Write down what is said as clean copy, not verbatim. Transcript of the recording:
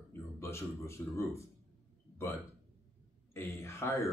Your blood sugar goes through the roof. But a higher